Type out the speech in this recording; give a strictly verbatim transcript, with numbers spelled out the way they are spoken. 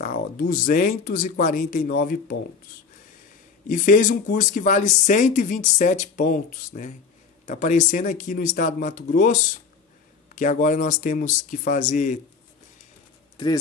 Tá, ó, duzentos e quarenta e nove pontos. E fez um curso que vale cento e vinte e sete pontos, né? Tá aparecendo aqui no estado do Mato Grosso, que agora nós temos que fazer